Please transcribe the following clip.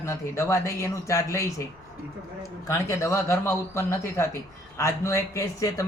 નથી. દવા દઈ એનું ચાર્જ લઈ છે, કારણ કે દવા ઘરમાં ઉત્પન્ન નથી થતી. આજનો એક કેસ છે, તમે.